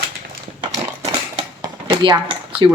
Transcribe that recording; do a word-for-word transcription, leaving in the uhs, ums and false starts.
तर या. चिवडा.